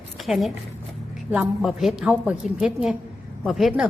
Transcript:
แค่นี้ ลำ บ่เผ็ด เฮาบ่กิ๋นเผ็ดไง บ่เผ็ดเน่อ